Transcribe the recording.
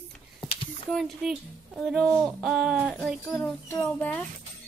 This is going to be a little, like little throwback.